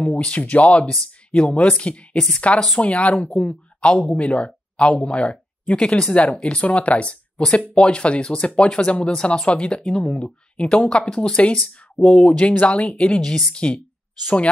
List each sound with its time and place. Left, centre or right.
0.3 s speech: left
0.8 s speech: centre
12.4 s speech: left